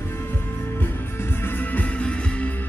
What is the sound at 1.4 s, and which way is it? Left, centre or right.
Music, left.